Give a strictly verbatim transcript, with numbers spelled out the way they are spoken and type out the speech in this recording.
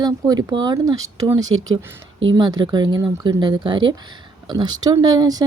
നമുക്ക് ഒരുപാട് നഷ്ടമാണ് ശരിക്കും ഈ മധുരക്കിഴങ്ങ് നമുക്ക് ഉണ്ടായത്. കാര്യം നഷ്ടം ഉണ്ടായതെന്ന് വെച്ചാൽ.